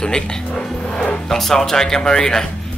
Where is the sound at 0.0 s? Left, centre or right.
Centre.